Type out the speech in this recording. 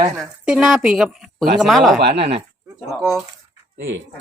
Tí na piกับปืนกับมาหรอ หวานน่ะนะ นี่